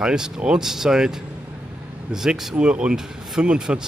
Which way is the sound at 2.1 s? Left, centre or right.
Centre.